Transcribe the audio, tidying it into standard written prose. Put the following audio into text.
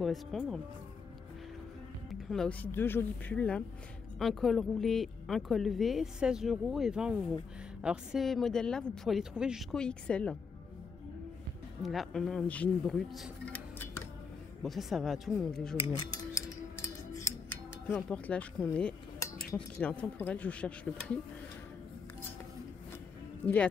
Correspondre. On a aussi deux jolis pulls là. Un col roulé, un col V, 16 € et 20 €. Alors ces modèles-là, vous pourrez les trouver jusqu'au XL. Là, on a un jean brut. Bon, ça va à tout le monde, les jolis. Hein. Peu importe l'âge qu'on est. Je pense qu'il est intemporel, je cherche le prix. Il est à